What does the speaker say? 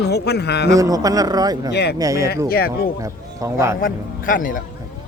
6,500 16,500 แยก แม่แยกลูก แยกลูก ครับท้องว่าง วันขั้นนี่แหละ